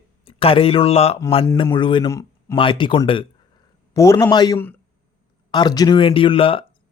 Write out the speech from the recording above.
കരയിലുള്ള മണ്ണ് മുഴുവനും മാറ്റിക്കൊണ്ട് പൂർണ്ണമായും അർജുനു വേണ്ടിയുള്ള.